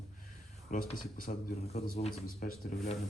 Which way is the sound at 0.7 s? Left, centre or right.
Left.